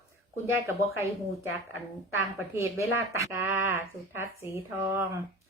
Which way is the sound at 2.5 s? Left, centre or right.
Centre.